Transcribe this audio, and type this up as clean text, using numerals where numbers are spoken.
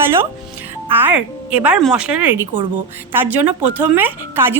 গেল। আর এবার মশলাটা রেডি করব। তার জন্য প্রথমে কাজু।